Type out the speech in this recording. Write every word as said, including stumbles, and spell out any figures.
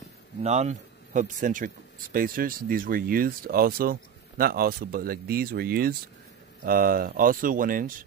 Non-hub centric spacers. These were used also, not also, but like these were used. Uh, also one inch.